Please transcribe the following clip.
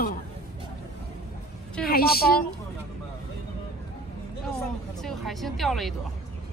这个花苞。哦，这个海星掉了一朵。